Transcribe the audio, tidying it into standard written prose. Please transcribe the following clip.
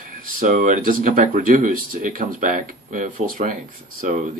So it doesn't come back reduced, it comes back full strength. So